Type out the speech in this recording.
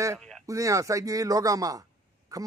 ဦးဇင်းဟာ စိုက်ပျိုးရေးလောကမှာ ခမ